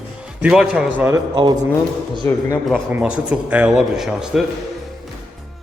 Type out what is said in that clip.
Divar kağızları alıcının zövqünə buraxılması çox əla bir şansdır.